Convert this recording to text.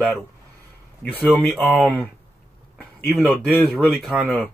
Battle. You feel me? Even though Diz really kind of